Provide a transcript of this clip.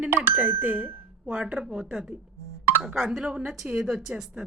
పిండినట్లయితే water పోతుంది, అందులో ఉన్న చేదు వచ్చేస్తుంది.